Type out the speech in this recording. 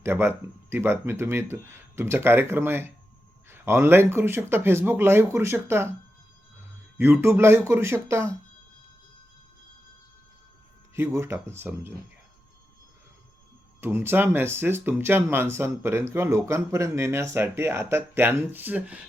ती बातमी तुम्ही तुमचा कार्यक्रम आहे, ऑनलाईन करू शकता, फेसबुक लाईव्ह करू शकता, यूट्यूब लाईव्ह करू शकता. ही गोष्ट आपण समजून घ्या. तुमचा मेसेज तुमच्या माणसांपर्यंत किंवा लोकांपर्यंत नेण्यासाठी आता त्यांचं.